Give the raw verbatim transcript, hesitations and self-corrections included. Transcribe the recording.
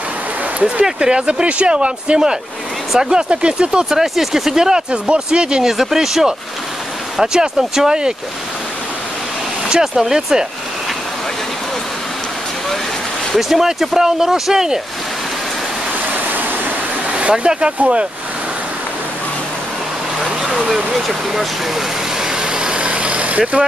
Инспектор, я запрещаю вам снимать. Согласно Конституции Российской Федерации, сбор сведений запрещен. О частном человеке. В частном лице. А я не просто человек. Вы снимаете правонарушение? Тогда какое? Тонированная в ночь автомашина. Это вы